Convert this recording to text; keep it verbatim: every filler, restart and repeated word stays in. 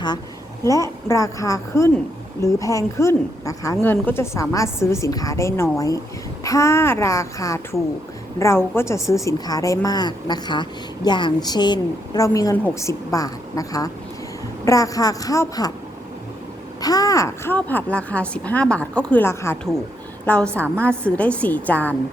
และราคาขึ้นหรือแพงขึ้นนะคะ เงินก็จะสามารถซื้อสินค้าได้น้อย ถ้าราคาถูกเราก็จะซื้อสินค้าได้มากนะคะ อย่างเช่นเรามีเงิน หกสิบ บาทนะคะ ราคาข้าวผัด ถ้าข้าวผัดราคา สิบห้า บาทก็คือราคาถูก เราสามารถซื้อได้ สี่ จาน